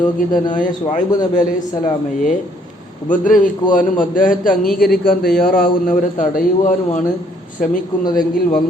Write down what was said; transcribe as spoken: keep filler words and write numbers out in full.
നിയോഗിതനായ ഷുഐബ് നബി അലൈഹി സ്വലാമയെ ഉപദ്രവിക്കുവാനും അദ്ദേഹത്തെ അംഗീകരിക്കാൻ തയ്യാറാകുന്നവരെ തടയുവാനുമാണ് ശ്രമിക്കുന്നതെങ്കിൽ.